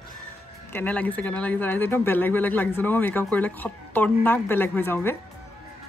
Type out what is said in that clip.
কেনে লাগিছে, কেনে লাগিছে ৰাইজ? একদম বেলেগ বেলেগ লাগিছে ন? মই মেকআপ কৰিলে খতৰনাক বেলেগ হৈ যাওঁ বে।